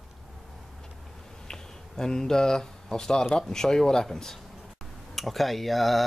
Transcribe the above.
And I'll start it up and show you what happens. Okay,